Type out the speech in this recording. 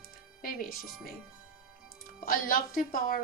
Maybe it's just me. But I love the bar.